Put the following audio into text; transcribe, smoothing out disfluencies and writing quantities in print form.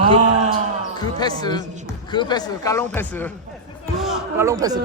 그 패스, 깔롱 패스, 깔롱 패스.